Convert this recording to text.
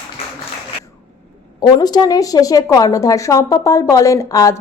অনুষ্ঠানের শেষে কর্ণধার শম্পা পাল বলেন, আজ